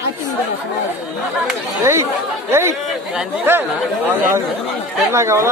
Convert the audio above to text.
ఏయ్ ఏయ్. తిన్నా కావాలా?